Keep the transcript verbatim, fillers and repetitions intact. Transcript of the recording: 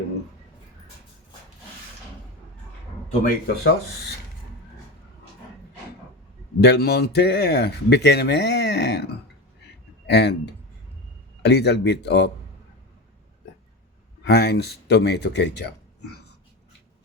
Tomato sauce. Del Monte, Bikini Man, and a little bit of Heinz tomato ketchup.